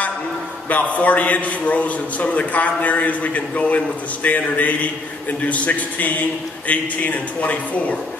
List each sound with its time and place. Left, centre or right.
0.7 s a man's voice: left